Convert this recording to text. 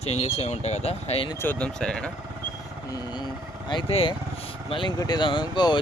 Changes ఏమి ఉంటాయి కదా, అవన్నీ చూద్దాం, సరేనా? అయితే మళ్ళీ ఇంకోటి ఏదో అనుకో.